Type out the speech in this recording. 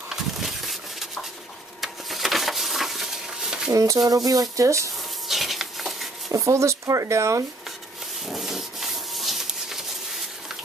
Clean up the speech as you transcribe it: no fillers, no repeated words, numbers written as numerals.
And so it'll be like this. You fold this part down.